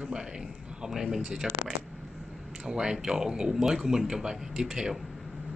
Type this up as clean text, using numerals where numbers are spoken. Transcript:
Các bạn, hôm nay mình sẽ cho các bạn tham quan chỗ ngủ mới của mình trong vài ngày tiếp theo.